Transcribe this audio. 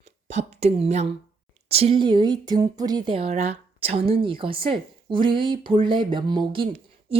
법등명, 진리의 등불이 되어라. 저는 이것을 우리의 본래 면목인